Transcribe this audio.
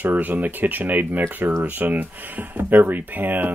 And the KitchenAid mixers and every pan.